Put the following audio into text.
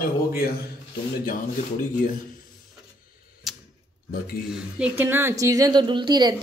हो गया, तुमने जान के थोड़ी किया बाकी। लेकिन ना चीज़ें तो डुलती रहती।